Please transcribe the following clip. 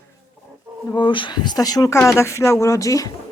No bo już Stasiulka lada chwila urodzi.